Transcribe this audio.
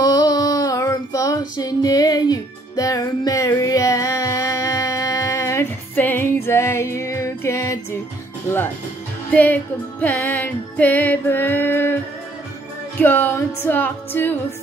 Or unfortunately you, there are myriad things that you can do, like pick a pen and paper, go and talk to a